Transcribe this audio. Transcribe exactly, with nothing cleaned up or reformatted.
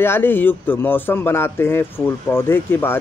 हरियाली युक्त मौसम बनाते हैं। फूल पौधे की बारिश।